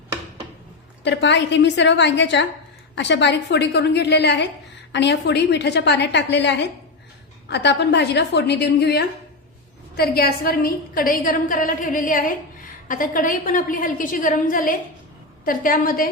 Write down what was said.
तर पहा, इथे मी सर्व वांग्याच्या अशा बारीक फोडी करून घेतलेल्या आहेत आणि या फोडी मिठाच्या पाण्यात टाकलेल्या आहेत. आता आपण भाजीला फोडणी देऊन घेऊया. तर गॅसवर मी कढई गरम करायला ठेवलेली आहे. आता कढई पण आपली हलकीशी गरम झाले तर त्यामध्ये